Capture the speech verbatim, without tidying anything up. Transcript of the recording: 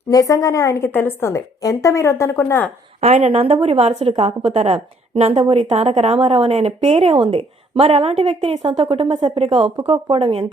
నిజంగానే ఆయనకి తెలుస్తుంది. ఎంత మీరు వద్దనుకున్నా ఆయన నందమూరి వారసుడు కాకపోతారా? నందమూరి తారక రామారావు అని ఆయన పేరే ఉంది. మరి అలాంటి వ్యక్తిని సొంత కుటుంబ సభ్యుడిగా ఒప్పుకోకపోవడం ఎంత?